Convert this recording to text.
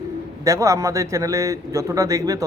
দেখো, আমাদের চ্যানেলে যতটা দেখবে।